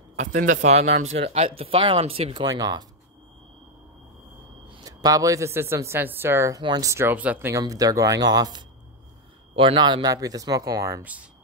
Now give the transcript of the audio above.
I think the fire alarm's gonna. The fire alarm keeps going off. Probably the system sensor horn strobes. I think they're going off. Or not, it might be the smoke alarms.